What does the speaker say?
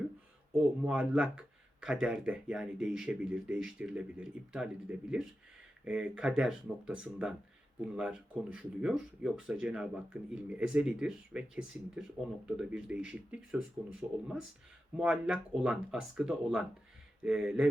O muallak kaderde, yani değişebilir, değiştirilebilir, iptal edilebilir kader noktasından bunlar konuşuluyor. Yoksa Cenab-ı Hakk'ın ilmi ezelidir ve kesindir. O noktada bir değişiklik söz konusu olmaz. Muallak olan, askıda olan.